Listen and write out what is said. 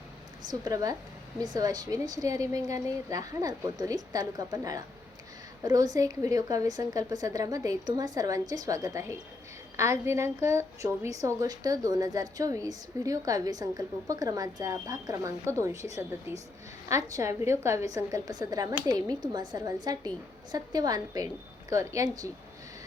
सुप्रभात. मी सौ अश्विनी श्रीहरी मेंगाने, राहणार कोतोली, तालुका पन्हाळा. रोज एक व्हिडिओ काव्य संकल्प सदरामध्ये तुम्हा सर्वांचे स्वागत आहे. आज दिनांक 24 ऑगस्ट 2024, व्हिडिओ काव्य संकल्प उपक्रमाचा भाग क्रमांक 237. आजच्या व्हिडिओ काव्य संकल्प सदरामध्ये मी तुम्हा सर्वांसाठी सत्यवान पेंडकर यांची.